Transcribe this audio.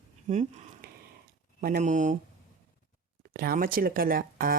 మనము రామచిలకల.